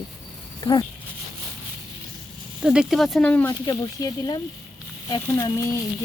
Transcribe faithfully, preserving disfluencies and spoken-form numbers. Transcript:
তো দেখতে পাচ্ছেন আমি মাটিটা বসিয়ে দিলাম। এখন আমি।